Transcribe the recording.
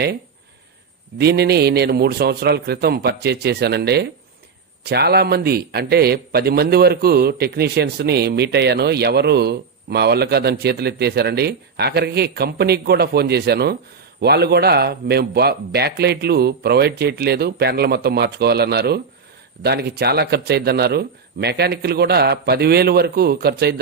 దీనిని నేను 3 సంవత్సరాల క్రితం పర్చేజ్ చేశానండి. చాలామంది అంటే 10 మంది వరకు టెక్నీషియన్స్ని మీట్ అయ్యాను. ఎవరు మా వల్ల కాదని చేతులు ఎత్తేసారండి. ఆఖరికి కంపెనీకి కూడా ఫోన్ చేశాను. వాళ్ళు కూడా మేము బ్యాక్ లైట్లు ప్రొవైడ్ చేయట్లేదు, ప్యానల్ మొత్తం మార్చుకోవాలన్నారు. దానికి చాలా ఖర్చు అయిద్దన్నారు. మెకానిక్లు కూడా 10,000 వరకు ఖర్చు అయిద్ది.